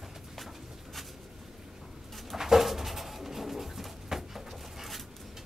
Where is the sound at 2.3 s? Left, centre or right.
Centre.